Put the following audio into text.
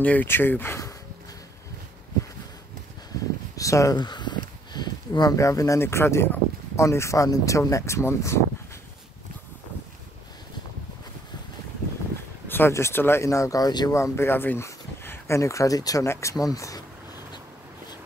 YouTube. So he won't be having any credit on his phone until next month. So just to let you know guys, you won't be having any credit till next month.